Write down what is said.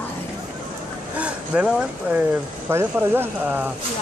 De la vuelta, vaya para allá.